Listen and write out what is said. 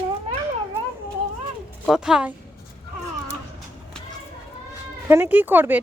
কোথায়? এখানে কি করবে?